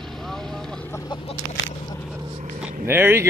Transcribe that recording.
There you go.